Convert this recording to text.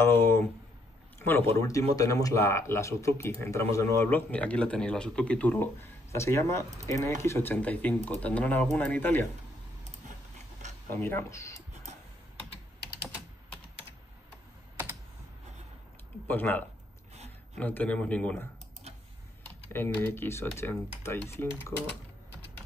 Bueno, por último tenemos la Suzuki. Entramos de nuevo al blog. Mira, aquí la tenéis, la Suzuki Turbo. Esta se llama NX85. ¿Tendrán alguna en Italia? Lo miramos. Pues nada, no tenemos ninguna. NX85.